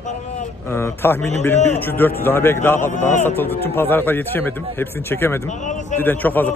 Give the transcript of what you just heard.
Tahminim benim bir 300-400 dana, belki daha fazla dana satıldı. Tüm pazarlıklara yetişemedim. Hepsini çekemedim. Cidden çok fazla.